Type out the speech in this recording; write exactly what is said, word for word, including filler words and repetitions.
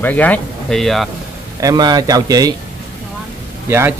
Bé gái thì em chào chị. Dạ.